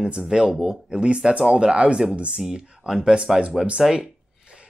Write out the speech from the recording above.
That's available. At least that's all that I was able to see on Best Buy's website.